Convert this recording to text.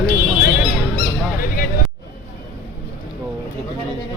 তো।